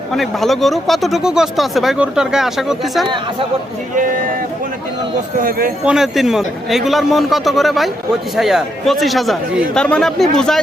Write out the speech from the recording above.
অনেক ভালো গরু। কতটুকু গোস্ত আছে ভাই গরুটার গায়ে আশা করতেছেন? আশা করতেছি যে 2.75 মণ গোস্ত হবে। 2.75 মণ। এইগুলার মন কত করে ভাই? 25,000। 25,000। তার মানে আপনি বুঝাই।